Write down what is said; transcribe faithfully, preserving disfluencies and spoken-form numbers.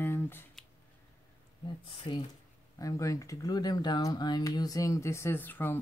And let's see, I'm going to glue them down. I'm using, this is from